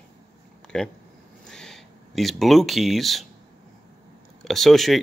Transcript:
Okay. These blue keys associate